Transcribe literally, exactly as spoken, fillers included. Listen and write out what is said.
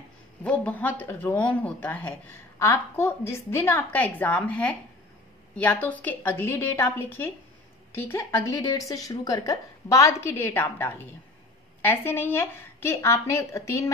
वो बहुत रॉन्ग होता है। आपको जिस दिन आपका एग्जाम है या तो उसके अगली डेट आप लिखिए, ठीक है, अगली डेट से शुरू कर कर बाद की डेट आप डालिए। ऐसे नहीं है कि आपने तीन।